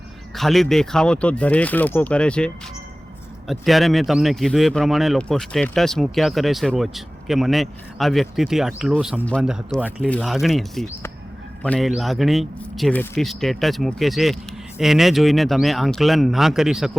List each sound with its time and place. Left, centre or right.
0.3 s speech: centre